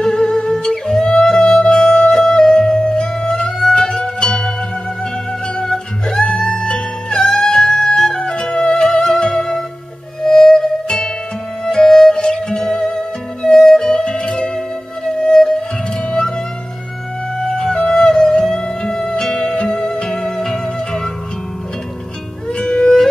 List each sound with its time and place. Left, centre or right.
0.0 s music: centre
3.7 s zither: centre
6.0 s music: centre
17.4 s music: centre
22.6 s music: centre